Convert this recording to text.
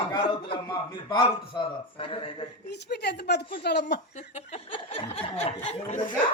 కాడవద్దులమ్మా, మీరు బాగుంటారు సార్. ఇచ్చిపెట్టి ఎంత బతుకుంటాడమ్మా.